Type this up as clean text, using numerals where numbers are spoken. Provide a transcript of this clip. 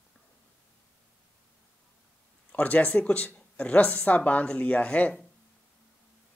और जैसे कुछ रस सा बांध लिया है।